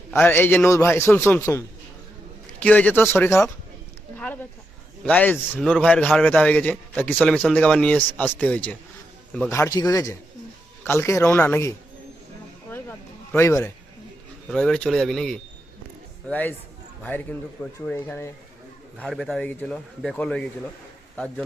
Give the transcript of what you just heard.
আর এই যে নূর ভাই, শুন শুন শুন, কি হয়েছে তোর শরীর খারাপ? ঘাড় ব্যথা। গাইজ, নূর ভাইয়ের ঘাড় ব্যথা হয়ে গেছে, তা কিশোর মিশন থেকে আবার নিয়ে আসতে হয়েছে। ঘাড় ঠিক হয়ে গেছে? কালকে রওনা নাকি? রবিবারে? রবিবারে চলে যাবি নাকি? গাইজ, ভাইয়ের কিন্তু প্রচুর এখানে ঘাড় ব্যথা হয়ে গেছিলো, বেকল হয়ে গেছিলো, তার জন্য।